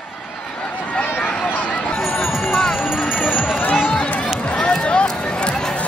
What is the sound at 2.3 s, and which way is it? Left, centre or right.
Music, centre.